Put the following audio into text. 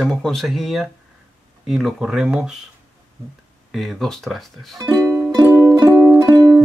Hacemos con cejilla y lo corremos dos trastes.